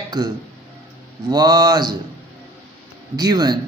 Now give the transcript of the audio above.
Was given.